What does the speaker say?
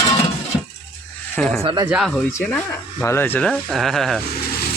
কষাটা যা হয়েছে না, ভালো হয়েছে না? হ্যাঁ।